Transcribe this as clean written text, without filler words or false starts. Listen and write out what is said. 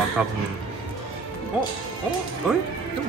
多分。えでも。